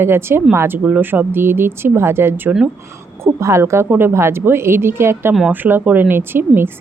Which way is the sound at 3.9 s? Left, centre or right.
Right.